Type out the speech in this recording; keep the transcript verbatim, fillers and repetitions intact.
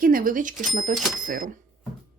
І невеличкий шматочок сиру.